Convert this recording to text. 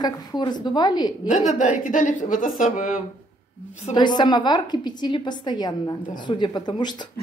Как фу раздували? Да-да-да, и кидали в это самое. То есть самовар кипятили постоянно, да. Судя по тому, что...